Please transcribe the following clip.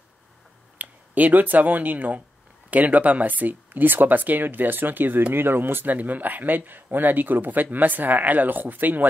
Et d'autres savants ont dit non, qu'elle ne doit pas masser. Ils disent quoi? Parce qu'il y a une autre version qui est venue dans le Musnad d'Imam Ahmed. On a dit que le prophète masaha ala al-khuffayn.